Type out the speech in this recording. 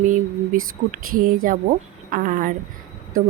আমি বিস্কুট খেয়ে যাব। আর।